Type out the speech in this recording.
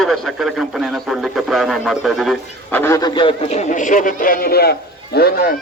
ಸಕ್ಕರೆ ಕಂಪನಿಯನ್ನು ಕೊಡ್ಲಿಕ್ಕೆ ಪ್ರಾರಂಭ ಮಾಡ್ತಾ ಇದ್ದೀವಿ. ಅದ್ರ ಜೊತೆಗೆ ಕೃಷಿ ವಿಶ್ವವಿದ್ಯಾನಿಲಯ ಏನು.